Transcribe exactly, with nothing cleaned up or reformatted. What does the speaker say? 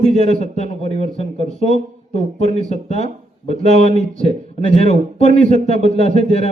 જ્યારે સત્તાનું પરિવર્તન કરશો તો ઉપરની સત્તા બદલાવાની જ છે અને જ્યારે ઉપરની સત્તા બદલાશે ત્યારે.